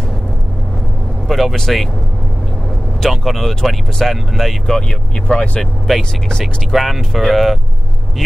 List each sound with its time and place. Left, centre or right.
1.2 s speech: centre
3.1 s speech: centre
4.6 s speech: centre
6.4 s speech: centre